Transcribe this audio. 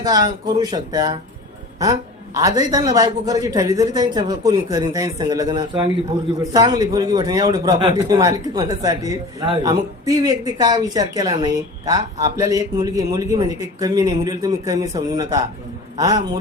का करू शकता? हा, आजही त्यांना बायको करायची ठरली तरी त्यांच्या कोणी करीन त्यांच्या संग लग्न? चांगली पोरगी भेटली. चांगली पोरगी भेटून एवढी प्रॉपर्टी मालकी होण्यासाठी. नाही. हा, मग ती व्यक्ती का विचार केला नाही का आपल्याला एक मुलगी, मुलगी म्हणजे काही कमी नाही, मुलीला तुम्ही कमी समजू नका. हा.